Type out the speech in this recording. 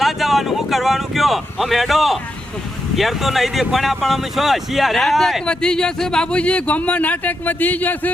જવાનું, શું કરવાનું કયો? આમ હેડો, ઘેર તો નહીં દેખવાના, પણ અમે શું હસી યાર. નાટક વધી ગયો છે બાબુજી, ગામમાં નાટક વધી ગયો છે.